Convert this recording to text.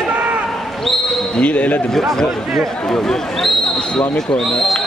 Deyir elədir. Yoxdur, yox. İslamik oyunu.